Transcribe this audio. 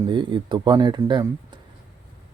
ఈ తుఫాన్ ఏంటంటే.